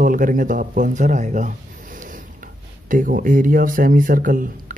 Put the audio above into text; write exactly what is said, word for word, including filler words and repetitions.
Solve करेंगे तो आपको आंसर आएगा। देखो area of semi circle.